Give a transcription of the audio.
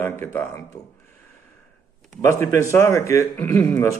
Anche tanto. Basti pensare che la